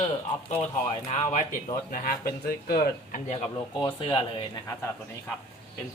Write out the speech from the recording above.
อออโต้ทอยนะไว้ติดรถนะฮะเป็นสติ๊กเกอร์อันเดียวกับโลโก้เสื้อเลยนะครับสำหรับตัวนี้ครับเป็น